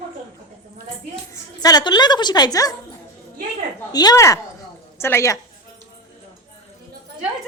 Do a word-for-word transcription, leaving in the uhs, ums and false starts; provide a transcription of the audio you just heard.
चला, तुला नाही का खुशी खायचं? ये बाळा, चला या.